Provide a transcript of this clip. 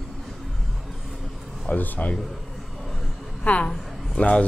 I was just trying to. Huh? No, I was